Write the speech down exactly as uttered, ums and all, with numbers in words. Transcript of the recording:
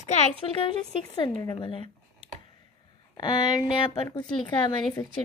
इसका एक्चुअल का वजह six hundred M L है। एंड यहाँ पर कुछ लिखा है मैन्युफैक्चर।